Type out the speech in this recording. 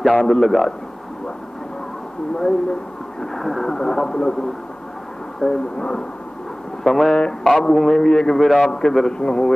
चांद लगा दी। समय आबू में भी एक बार आपके दर्शन हुए।